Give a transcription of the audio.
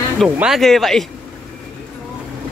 Đủ má ghê vậy.